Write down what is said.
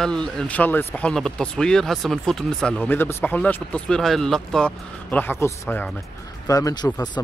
ان شاء الله يسمحوا لنا بالتصوير. هسه بنفوت بنسالهم، إذا بيسمحوا لناش بالتصوير هاي اللقطة راح اقصها يعني، فبنشوف هسه.